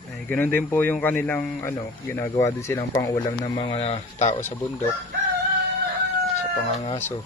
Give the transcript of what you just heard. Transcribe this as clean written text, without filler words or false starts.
Ay, ganun din po yung kanilang ano, ginagawa din silang pang-ulam ng mga tao sa bundok sa pangangaso.